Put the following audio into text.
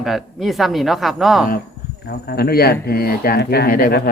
ก็มีซ้ำนี่เนาะครับเนาะ ครับ เอาครับ อนุญาตให้อาจารย์ถือให้ได้บ่ครับ